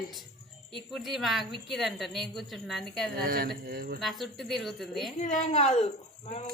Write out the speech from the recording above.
ఈ కుర్చీ మా విక్కిదంట, నేను కూర్చుంటున్నా, అందుకే అది నా చుట్టూ తిరుగుతుంది. ఇదేం కాదు.